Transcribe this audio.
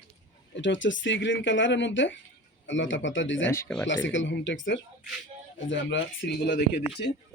এটা হচ্ছে sea green কালারের মধ্যে লতা পাতা design, Ash colour. Classical হোমটেক্সের। যে আমরা সিলগুলো দেখিয়ে দিচ্ছি।